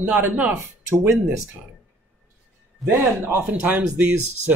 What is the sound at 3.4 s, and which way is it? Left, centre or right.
Speech, right.